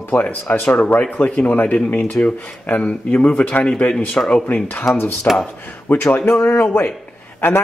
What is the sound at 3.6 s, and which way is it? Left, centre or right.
Speech, left.